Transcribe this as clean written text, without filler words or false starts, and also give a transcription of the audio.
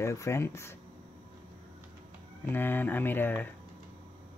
Oak fence. And then I made a